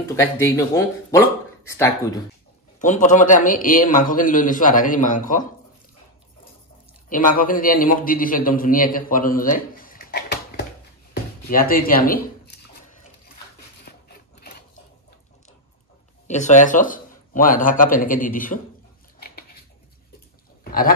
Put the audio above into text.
তো গাইজ, দেৰি নকৰোঁ, ব'লক ষ্টাৰ্ট কৰি দিওঁ। পোনপ্ৰথমতে আমি এই মাংসখিনি লৈ লৈছোঁ, আধা কেজি মাংস। এই মাংসখিনি এতিয়া নিমখ দি দিছোঁ একদম ধুনীয়াকৈ সোৱাদ অনুযায়ী। ইয়াতে এতিয়া আমি এই চয়া চচ মই আধা কাপ এনেকৈ দি দিছোঁ। আধা।